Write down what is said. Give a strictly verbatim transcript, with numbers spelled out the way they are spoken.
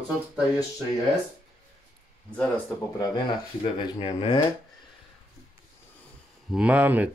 Co tutaj jeszcze jest? Zaraz to poprawię, na chwilę weźmiemy. Mamy